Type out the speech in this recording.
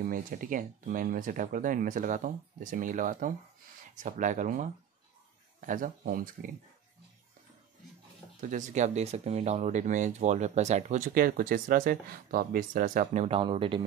Image है, ठीक है। तो मैं इनमें से टैप करता हूँ, इनमें से लगाता हूँ, जैसे मैं ये लगाता हूँ, इसे अप्लाई करूँगा as a home screen. तो जैसे कि आप देख सकते हैं मेरी downloaded image wallpaper set हो चुके हैं कुछ इस तरह से। तो आप भी इस तरह से अपने डाउनलोडेड इमेज।